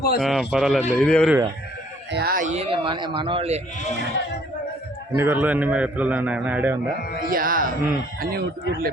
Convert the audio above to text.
పర్వాలేదు. ఇది ఎవరివే? అయ్యా, ఈయన మనోళ్ళే. ఎన్ని గొర్రెలు, ఎన్ని పిల్లలు ఉన్నాయా? ఐడియా ఉందా? అయ్యా, అన్ని ఉట్టుగుడ్లే.